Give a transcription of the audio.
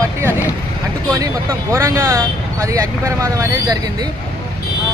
కాబట్టి అది అంటుకొని మొత్తం ఘోరంగా అది అగ్ని ప్రమాదం అనేది జరిగింది.